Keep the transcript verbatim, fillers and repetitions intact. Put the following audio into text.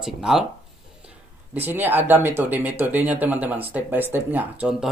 Signal. Di sini ada metode-metodenya teman-teman, step by stepnya. Contoh.